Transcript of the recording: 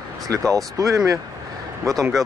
Слетал с туями в этом году.